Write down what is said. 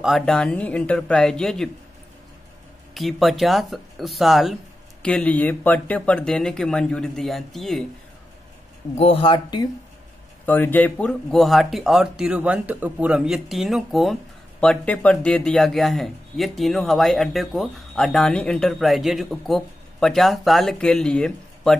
Adani enterprises की 50 साल के लिए पट्टे पर देने की मंजूरी दी जाती है। गुवाहाटी और जयपुर, गुवाहाटी और तिरुवनंतपुरम ये तीनों को पट्टे पर दे दिया गया है। ये तीनों हवाई अड्डे को अडानी इंटरप्राइजेज को 50 साल के लिए।